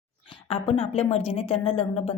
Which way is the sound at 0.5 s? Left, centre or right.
Left.